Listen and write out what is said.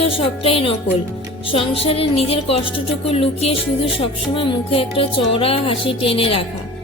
সবটাই নকল। সংসারে নিজের কষ্টটুকু লুকিয়ে শুধু সবসময় মুখে একটা চওড়া হাসি টেনে রাখা।